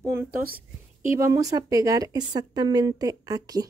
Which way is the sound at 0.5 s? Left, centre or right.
Right.